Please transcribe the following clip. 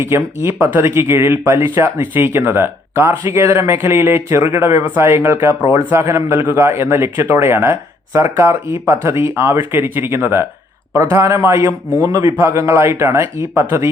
ഈ പദ്ധതിക്ക് കീഴിൽ പലിശ നിശ്ചയിക്കുന്നത്. കാർഷികേതര മേഖലയിലെ ചെറുകിട വ്യവസായങ്ങൾക്ക് പ്രോത്സാഹനം നൽകുക എന്ന ലക്ഷ്യത്തോടെയാണ് സർക്കാർ ഈ പദ്ധതി ആവിഷ്കരിച്ചിരിക്കുന്നത്. പ്രധാനമായും മൂന്ന് വിഭാഗങ്ങളായിട്ടാണ് ഈ പദ്ധതി.